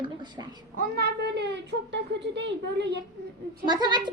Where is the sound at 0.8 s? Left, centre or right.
Right.